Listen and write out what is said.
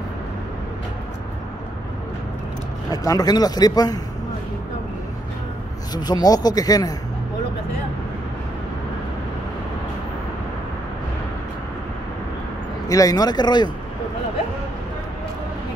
Me están rugiendo las tripas. Son moscos que genes. O lo que sea. ¿Y la Dinora qué rollo? Pues no la veo.